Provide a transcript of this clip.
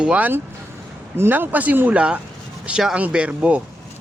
1, nang pasimula, siya ang berbo.